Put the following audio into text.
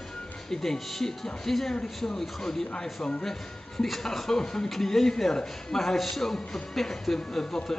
Ik denk, shit, ja, het is eigenlijk zo. Ik gooi die iPhone weg en ik ga gewoon met mijn cliënt verder. Maar hij heeft zo'n beperkte batterij.